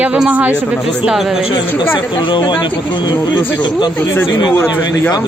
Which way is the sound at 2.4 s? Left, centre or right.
Left.